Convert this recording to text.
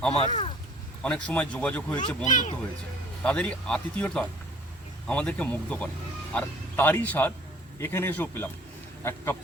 আমার অনেক সময় যোগাযোগ হয়েছে, বন্ধুত্ব হয়েছে। তাদেরই আতিথেয়তা আমাদেরকে মুগ্ধ করে, আর তারই স্বাদ এখানে এসেও পেলাম। এক কাপ।